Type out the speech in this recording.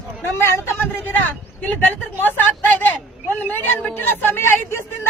ನಮ್ಮ ಅಣ್ಣ ತಮ್ಮಂದ್ರಿದ್ದೀರಾ, ಇಲ್ಲಿ ದಲಿತರಿಗೆ ಮೋಸ ಆಗ್ತಾ ಇದೆ. ಒಂದು ಮೀಡಿಯನ್ ಬಿಟ್ಟಿಲ್ಲ ಸ್ವಾಮಿ 5 ದಿವಸದಿಂದ.